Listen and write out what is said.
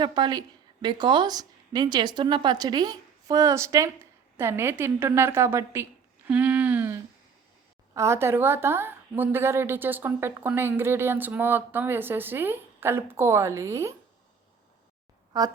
చెప్పాలి, because నేను చేస్తున్న పచ్చడి ఫస్ట్ టైం తనే తింటున్నారు కాబట్టి. ఆ తరువాత ముందుగా రెడీ చేసుకుని పెట్టుకున్న ఇంగ్రీడియంట్స్ మొత్తం వేసేసి కలుపుకోవాలి. ఆ.